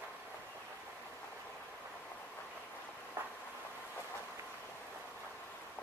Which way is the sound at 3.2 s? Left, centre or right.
Right.